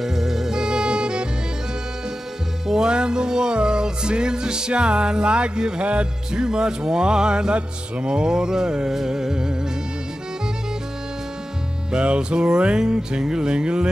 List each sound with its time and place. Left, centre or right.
0.0 s music: centre
2.6 s music: centre
6.4 s music: centre
11.9 s music: right